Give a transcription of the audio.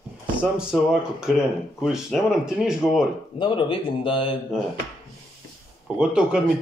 Sam se ovako krene, kužiš, ne moram ti niš govorit. Dobro, vidim da je. Ne. Pogotovo kad mi